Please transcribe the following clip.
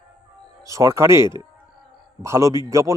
সরকারের ভালো বিজ্ঞাপন।